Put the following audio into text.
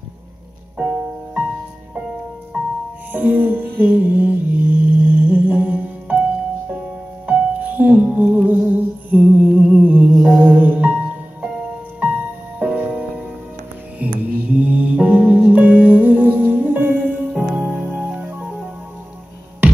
Yeah.